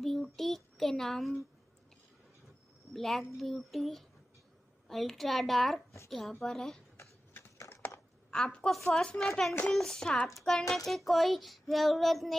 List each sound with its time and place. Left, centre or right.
0.0 s child singing: centre
2.9 s a woman's voice: centre
3.3 s child singing: centre
6.4 s a woman's voice: centre
7.3 s a sound: left
8.3 s a woman's voice: centre
10.2 s child singing: centre